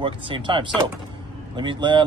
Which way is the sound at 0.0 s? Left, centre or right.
Centre.